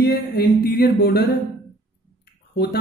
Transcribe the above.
ये interior border होता।